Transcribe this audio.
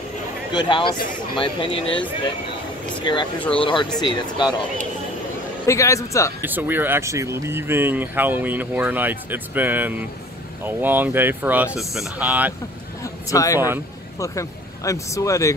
Good house. My opinion is that the scare actors are a little hard to see. That's about all. Hey guys, what's up? So we are actually leaving Halloween Horror Nights. It's been a long day for us. It's been hot. It's been fun. Look, I'm sweating.